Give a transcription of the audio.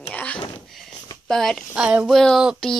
Yeah. But I will be